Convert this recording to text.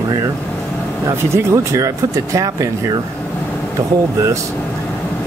Here. Now if you take a look here, I put the tap in here to hold this.